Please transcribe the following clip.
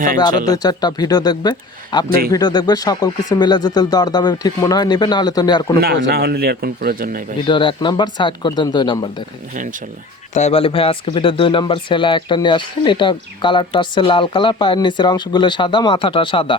তবে আরো দুই চারটা ভিডিও দেখবে, আপনার ভিডিও দেখবে, সকল কিছু মিলে যদি দরদামে ঠিক মনে হয় নেবে, নাহলে তো নেওয়ার কোনো প্রয়োজন না হলে নেওয়ার কোনো প্রয়োজন নাই ভাই। ভিডিওর 1 নাম্বার সাইড করে দেন, 2 নাম্বার দেখেন। হ্যাঁ ইনশাল্লাহ। তাই বলি ভাই, আজকে ভিডিও 2 নাম্বার ছেলে একটা নিয়ে আসলেন, এটা কালারটা আসছে লাল কালার, পায়ের নিচের অংশগুলো সাদা, মাথাটা সাদা।